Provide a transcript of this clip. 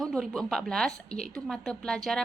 2014, iaitu mata pelajaran.